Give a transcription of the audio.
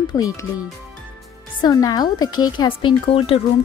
Completely. So now the cake has been cooled to room